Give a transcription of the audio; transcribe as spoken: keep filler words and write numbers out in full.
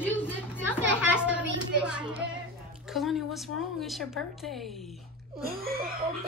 Something has to be fishy. Kalani, what's wrong? It's your birthday.